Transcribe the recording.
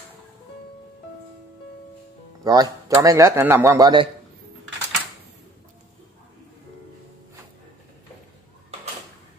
Rồi cho mấy led này nằm qua bên đi.